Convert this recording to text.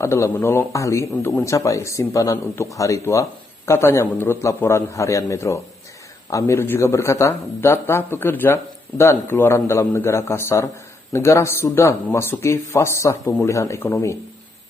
Adalah menolong ahli untuk mencapai simpanan untuk hari tua, katanya menurut laporan Harian Metro. Amir juga berkata, data pekerja dan keluaran dalam negara kasar negara sudah memasuki fasa pemulihan ekonomi.